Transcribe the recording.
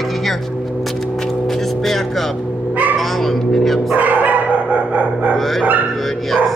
Here. Just back up. Call him and have him. Good, good, yes.